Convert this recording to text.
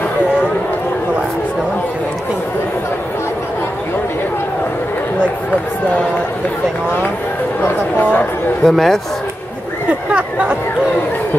Relax, no one's doing anything. He like flips the thing off. What's that called? The mess?